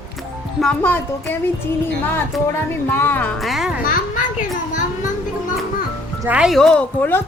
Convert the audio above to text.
মাম্মা, তোকে আমি চিনি মা, তোর আমি মা। হ্যাঁ। মাম্মা কেন? মাম্মা থেকে মাম্মা। যাই হোক, হলো।